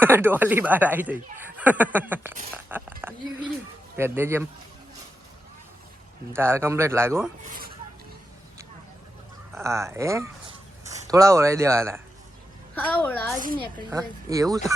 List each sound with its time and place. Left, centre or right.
0.0 s speech: centre
6.3 s speech: centre
7.4 s a sound: right
9.5 s speech: centre
12.7 s speech: centre
13.9 s speech: centre